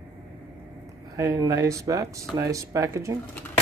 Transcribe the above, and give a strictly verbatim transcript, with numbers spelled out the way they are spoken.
A nice box, nice packaging.